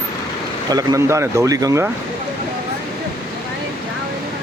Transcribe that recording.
અલકનંદા અને ધૌલી ગંગા.